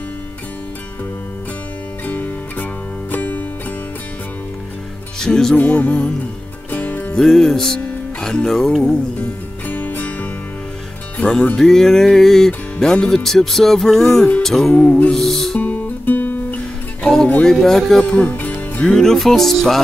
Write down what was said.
She's a woman, this I know. From her DNA down to the tips of her toes, all the way back up her beautiful spine.